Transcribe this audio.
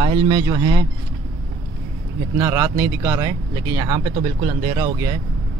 Mobile में जो है इतना रात नहीं दिखा रहा है, लेकिन यहाँ पे तो बिल्कुल अंधेरा हो गया है।